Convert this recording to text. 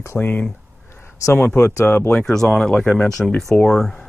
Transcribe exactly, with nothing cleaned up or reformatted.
Clean. Someone put uh, blinkers on it, like I mentioned before.